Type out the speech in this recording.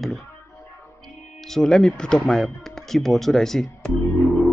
So let me put up my keyboard so that I see.